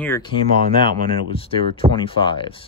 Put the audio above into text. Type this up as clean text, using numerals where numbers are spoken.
Here came on that one, and they were 25s.